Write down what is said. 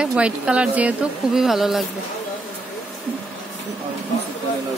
White colour যেহেতু খুবই ভালো লাগবে।